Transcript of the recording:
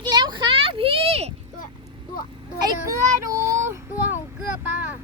แล้วค่ะพี่ ตัว ไอ้เกลือดู ตัวของเกลือปลา